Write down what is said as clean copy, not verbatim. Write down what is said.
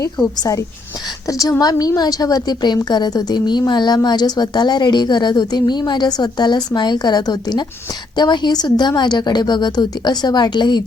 खूप सारी. तर जेव्हा मी माझ्यावरती प्रेम करत होते, मी मला माझ्या स्वतःला रेडी करत होते, मी माझ्या स्वतःला स्माईल करत होते ना, तेव्हा ही सुद्धा माझ्याकडे बघत होती. असं वाटलं ही.